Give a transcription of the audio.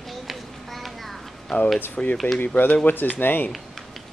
Baby brother. Oh, it's for your baby brother. What's his name?